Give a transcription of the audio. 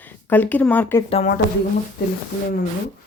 Kalikiri market టమాటా దిగుమతి తెలుసుకునే ముందు.